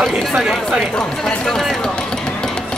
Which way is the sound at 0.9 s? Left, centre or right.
Centre.